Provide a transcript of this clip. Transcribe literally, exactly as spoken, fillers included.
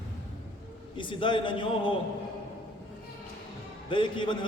І сідає на нього. Деякі.